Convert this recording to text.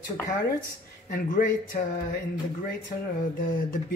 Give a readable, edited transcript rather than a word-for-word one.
Two carrots and grate in the grater the.